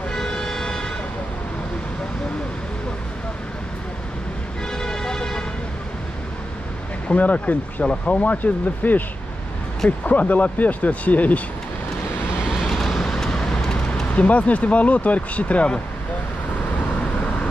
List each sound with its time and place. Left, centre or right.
0.1 s vehicle: centre
4.7 s vehicle: centre
7.1 s speech: left
7.8 s speech: left
8.8 s speech: left
12.6 s vehicle: centre
14.1 s speech: left